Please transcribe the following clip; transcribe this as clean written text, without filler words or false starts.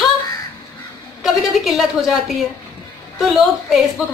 हाँ, कभी कभी किल्लत हो जाती है तो लोग फेसबुक।